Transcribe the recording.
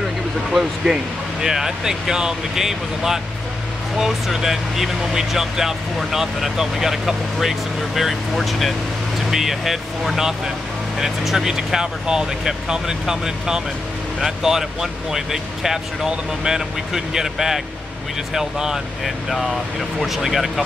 It was a close game. Yeah, I think the game was a lot closer than even when we jumped out 4-0. I thought we got a couple breaks and we were very fortunate to be ahead 4-0. And it's a tribute to Calvert Hall. They kept coming and coming and coming. And I thought at one point they captured all the momentum. We couldn't get it back. We just held on and fortunately got a couple.